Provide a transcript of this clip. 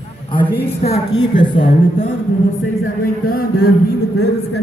A gente está aqui, pessoal, lutando por vocês, aguentando, ouvindo coisas que a